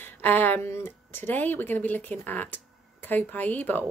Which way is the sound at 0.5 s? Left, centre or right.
Left.